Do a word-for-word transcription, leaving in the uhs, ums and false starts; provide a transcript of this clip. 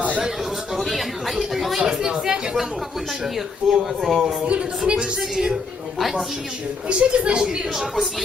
Лен, а е- ну а если взять вот там кого-то верхнего По Юля, документ же зупинці бульвар Один. Шевченка. Пишите, значит, Другий пише по.